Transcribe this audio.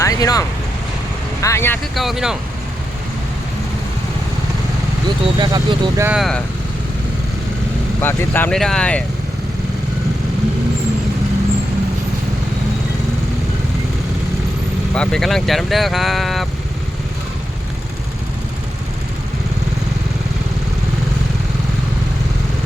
ไอพี่น้อง อายาคือเก่าพี่น้อง YouTube นะครับ YouTube เด้อ ฝากติดตามได้ ฝากเป็นกำลังใจน้ำเด้อครับ